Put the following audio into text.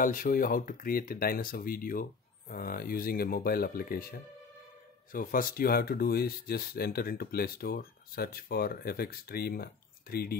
I'll show you how to create a dinosaur video using a mobile application. So first you have to do is just enter into Play Store, search for FXtreme 3D